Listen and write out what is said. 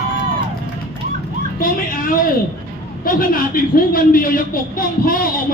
ก็ไม่เอา ก็ขนาดติดคุกวันเดียวยังปกป้องพ่อออกมา